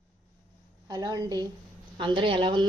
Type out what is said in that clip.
Hello అండి, అందరూ ఎలా ఉన్నారు?